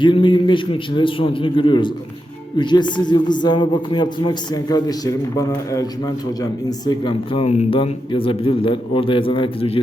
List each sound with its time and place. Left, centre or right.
0.0 s a man's voice: left